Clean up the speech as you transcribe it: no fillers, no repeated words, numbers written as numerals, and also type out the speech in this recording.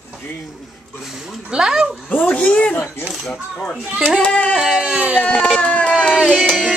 June. Blow? Blow again. Good.